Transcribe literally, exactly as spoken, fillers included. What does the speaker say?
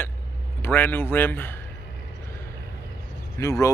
Brand new rim, new road.